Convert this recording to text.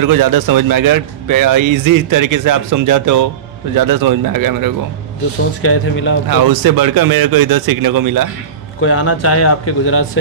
मेरे को ज़्यादा समझ में आ गया, इजी तरीके से आप समझाते हो तो ज़्यादा समझ में आ गया मेरे को। जो सोच के आए थे मिला आपको? हाँ, उससे बढ़कर मेरे को इधर सीखने को मिला। कोई आना चाहे आपके गुजरात से?